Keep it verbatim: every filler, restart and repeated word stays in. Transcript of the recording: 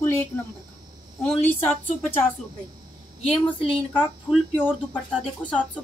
एक नंबर का, ओनली सात सौ पचास रुपए। ये मसलिन का फुल प्योर दुपट्टा देखो, सात सौ।